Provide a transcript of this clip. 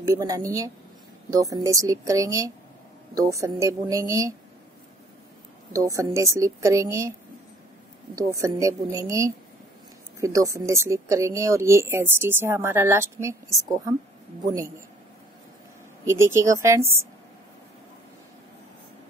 भी बनानी है। दो फंदे स्लिप करेंगे, दो फंदे बुनेंगे, दो फंदे स्लिप करेंगे, दो फंदे बुनेंगे, फिर दो फंदे स्लिप करेंगे और ये एज स्टिच है हमारा लास्ट में, इसको हम बुनेंगे। ये देखिएगा फ्रेंड्स।